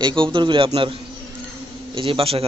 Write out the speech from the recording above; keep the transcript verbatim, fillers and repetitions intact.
এই কবুতরগুলি আপনার এই যে বাসার।